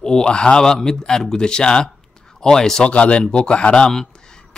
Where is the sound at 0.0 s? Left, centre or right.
Centre.